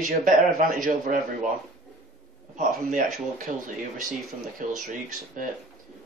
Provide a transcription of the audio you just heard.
Gives you a better advantage over everyone, apart from the actual kills that you receive from the killstreaks. But